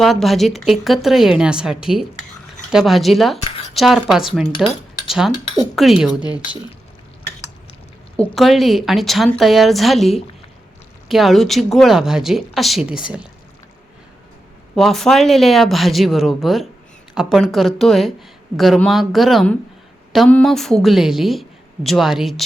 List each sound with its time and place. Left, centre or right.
0.0 s a woman's voice: centre
4.5 s speech: left
5.7 s a woman's voice: centre
8.1 s a woman's voice: centre
14.8 s a woman's voice: centre